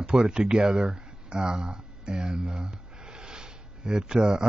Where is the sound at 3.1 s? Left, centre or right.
Right.